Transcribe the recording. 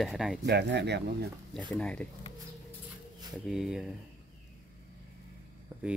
Để thế này. Để thế này đẹp đúng không nhỉ? Để thế này đi. Bởi vì.